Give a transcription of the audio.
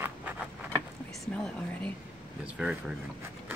I smell it already. It's very fragrant.